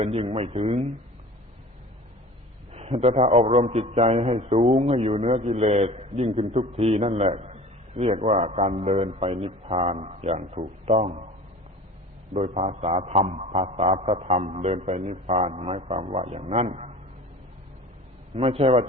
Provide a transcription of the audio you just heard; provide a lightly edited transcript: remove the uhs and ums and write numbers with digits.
นยิ่งไม่ถึง แต่ถ้าอบรมจิตใจให้สูงให้อยู่เหนือกิเลสยิ่งขึ้นทุกทีนั่นแหละ เรียกว่าการเดินไปนิพพานอย่างถูกต้อง โดยภาษาธรรมภาษาพระธรรมเดินไปนิพพานหมายความว่าอย่างนั้น ไม่ใช่ว่า